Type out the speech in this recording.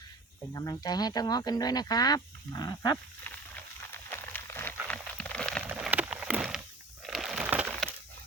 เป็นกำลังใจให้เจ้าเงาะกันด้วยนะครับ มาครับ